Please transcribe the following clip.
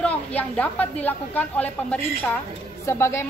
Yang dapat dilakukan oleh pemerintah sebagai.